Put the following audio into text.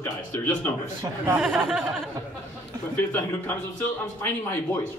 Guys. They're just numbers. My fifth annual comics. I'm finding my voice.